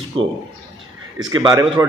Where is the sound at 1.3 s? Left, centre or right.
Centre.